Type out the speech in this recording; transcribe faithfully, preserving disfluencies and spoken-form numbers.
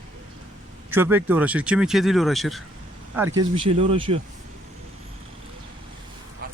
Köpekle uğraşır, kimi kediyle uğraşır. Herkes bir şeyle uğraşıyor.